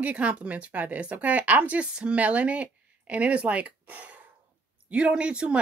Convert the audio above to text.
Get compliments by this, okay? I'm just smelling it and it is like, you don't need too much.